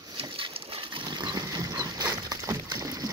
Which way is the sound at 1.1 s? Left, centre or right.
Right.